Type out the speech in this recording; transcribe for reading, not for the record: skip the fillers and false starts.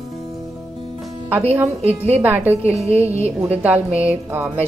अभी हम इडली बैटर के लिए ये उड़द दाल में।